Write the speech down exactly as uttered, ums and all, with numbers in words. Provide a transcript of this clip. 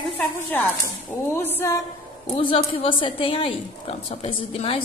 Enferrujado. Usa, usa o que você tem aí. Pronto, só preciso de mais.